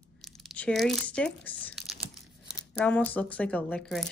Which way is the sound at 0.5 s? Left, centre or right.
Centre.